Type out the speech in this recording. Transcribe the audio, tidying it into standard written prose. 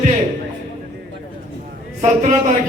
17 तारखे.